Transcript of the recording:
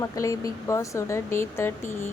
மக்களே, பிக் பாஸோட டே 30.